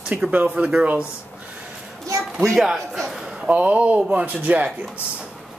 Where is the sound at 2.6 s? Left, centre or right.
Centre.